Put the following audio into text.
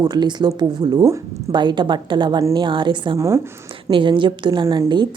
ఉర్లీస్లో పువ్వులు, బయట బట్టలు అవన్నీ ఆరేసాము. నిజం చెప్తున్నానండి.